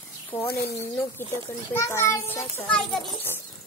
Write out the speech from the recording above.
ஃபோனை இன்னும் கிட்ட கொண்டு போய் காமிச்சா. காய்கறி.